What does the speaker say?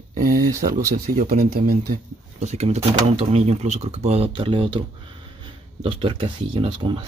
Es algo sencillo aparentemente. Básicamente comprar un tornillo, incluso creo que puedo adaptarle otro. Dos tuercas y unas gomas.